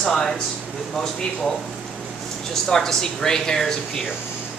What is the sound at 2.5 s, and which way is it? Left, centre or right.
Speech, centre.